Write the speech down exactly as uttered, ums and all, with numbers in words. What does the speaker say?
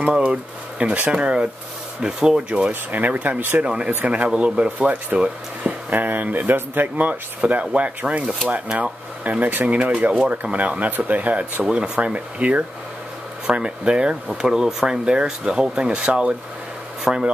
Commode in the center of the floor joist, and every time you sit on it, it's gonna have a little bit of flex to it. And it doesn't take much for that wax ring to flatten out, and next thing you know, you got water coming out, and that's what they had. So we're gonna frame it here, frame it there. We'll put a little frame there so the whole thing is solid. Frame it.